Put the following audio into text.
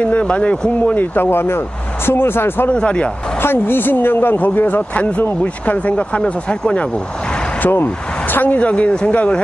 있는 만약에 공무원이 있다고 하면 20살, 30살이야. 한 20년간 거기에서 단순 무식한 생각하면서 살 거냐고. 좀 창의적인 생각을.